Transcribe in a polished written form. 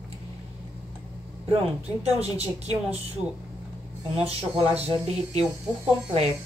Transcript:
Pronto, então, gente, aqui o nosso chocolate já derreteu por completo.